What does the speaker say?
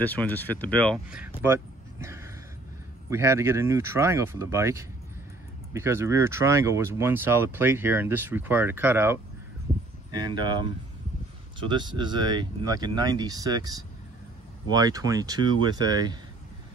This one just fit the bill, but we had to get a new triangle for the bike because the rear triangle was one solid plate here, and this required a cutout. And so this is like a 96 Y22 with a